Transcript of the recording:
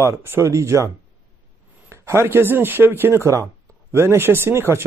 Söyleyeceğim. Herkesin şevkini kıran ve neşesini kaçıran.